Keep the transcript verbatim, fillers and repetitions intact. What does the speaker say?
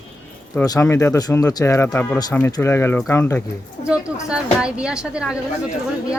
তো স্বামী তো এত সুন্দর চেহারা, তারপরে স্বামী চলে গেল, কারণটা কি? যৌতুক স্যার ভাই, বিয়ার সাথে আগে বলে যৌতুক কোনো বিয়া।